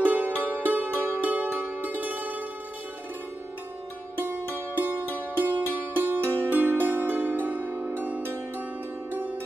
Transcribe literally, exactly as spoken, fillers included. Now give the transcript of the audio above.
(no speech)